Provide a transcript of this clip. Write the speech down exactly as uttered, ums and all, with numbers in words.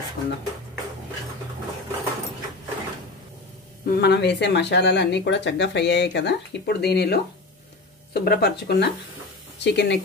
వేసుకుందాం. మనం వేసే మసాలాలు అన్నీ కూడా చక్కగా ఫ్రై అయ్యాయి కదా. ఇప్పుడు దీనిలో శుభ్రపరచుకున్న చికెన్ని.